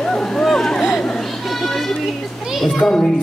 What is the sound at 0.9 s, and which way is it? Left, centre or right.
Music, centre.